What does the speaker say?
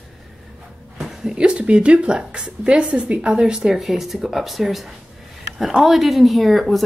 It used to be a duplex. This is the other staircase to go upstairs. And all I did in here was